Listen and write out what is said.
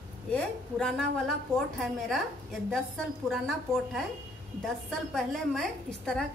ये पुराना वाला पोट है मेरा, ये 10 साल पुराना पोट है। 10 साल पहले मैं इस तरह।